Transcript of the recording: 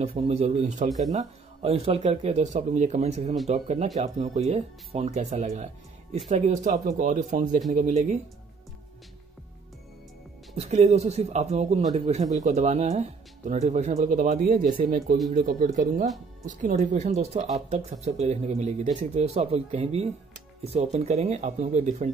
Phone में ज़रूर install करना और इंस्टॉल करके दोस्तों आप लोग मुझे कमेंट सेक्शन में ड्रॉप करना कि आप लोगों को ये फ़ोन कैसा लगा है। इस तरह की दोस्तों आप लोगों को और भी फ़ोन्स देखने को मिलेगी। उसके लिए दोस्तों सिर्फ आप लोगों को नोटिफिकेशन बेल को दबाना है। तो नोटिफिकेशन बेल को दबा दिए, जैसे मैं कोई भी वीडियो को अपलोड करूंगा उसकी नोटिफिकेशन दोस्तों आप तक सबसे पहले देखने को मिलेगी। देख सकते हो दोस्तों, आप लोग कहीं भी इसे ओपन करेंगे आप लोगों को डिफरेंट।